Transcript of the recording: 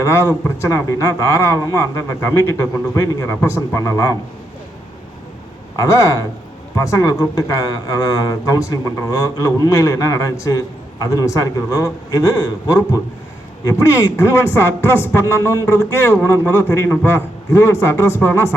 ஏதாவது பிரச்சனை அப்படின்னா தாராளமாக அந்தந்த கமிட்டிகிட்ட கொண்டு போய் நீங்கள் ரெப்ரசன்ட் பண்ணலாம். அதை பசங்களை கூப்பிட்டு கவுன்சிலிங் பண்ணுறதோ இல்லை உண்மையில் என்ன நடந்துச்சு அதுன்னு விசாரிக்கிறதோ இது பொறுப்பு. எப்படி கிரீவன்ஸை அட்ரஸ் பண்ணணுன்றதுக்கே உனக்கு முதல் தெரியணும்ப்பா. கிரீவன்ஸை அட்ரஸ் பண்ணால்.